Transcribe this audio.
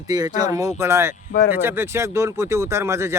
ह्याच्यावर मऊ कळा आहे. त्याच्यापेक्षा एक दोन पोते उतार माझं.